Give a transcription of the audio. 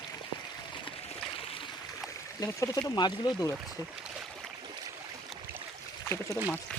দেখো ছোটো ছোটো মাছগুলোও দৌড়াচ্ছে, ছোটো ছোটো মাছ।